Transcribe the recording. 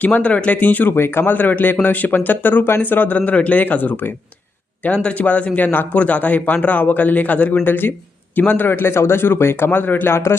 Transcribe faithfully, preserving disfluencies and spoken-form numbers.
किमान दर भेटले तीनशे रुपये, कमाल दर भेटले एकोणावीसशे पंच्याहत्तर रुपये आणि सर्वात दर भेटले एक हजार रुपये. त्यानंतरची बाजार समिती आहे नागपूर जात आहे पांढरा, आवक आलेली एक हजार क्विंटलची. किमान दर भेटले चौदाशे रुपये, कमाल दर भेटले अठराशे.